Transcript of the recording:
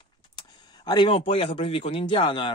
Arriviamo poi a Sopravvivi con Indiana.